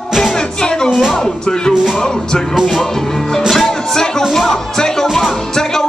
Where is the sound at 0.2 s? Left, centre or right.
Centre.